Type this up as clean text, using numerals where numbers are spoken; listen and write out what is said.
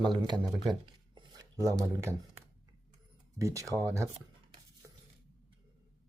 มาลุ้นกันนะเพื่อนๆ เรามาลุ้นกัน Beach Core นะครับ